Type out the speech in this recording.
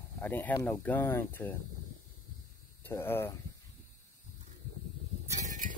I didn't have no gun to.